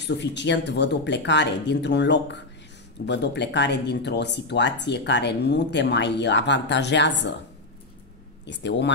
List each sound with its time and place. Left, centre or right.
0.0 s speech: left
8.5 s speech: left